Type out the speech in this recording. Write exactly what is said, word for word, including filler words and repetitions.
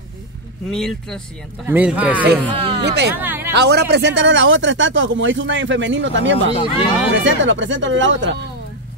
mil trescientos. mil trescientos. Lipe, ahora preséntanos la otra estatua, como hizo una en femenino también, va. Sí, sí. Preséntalo, preséntalo la otra.